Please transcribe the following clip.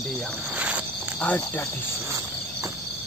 Yang ada di sini.